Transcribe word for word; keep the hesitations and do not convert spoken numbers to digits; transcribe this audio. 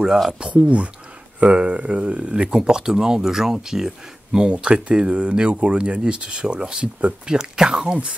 Là, approuve euh, les comportements de gens qui m'ont traité de néocolonialiste sur leur site PubPeer. quarante-sept.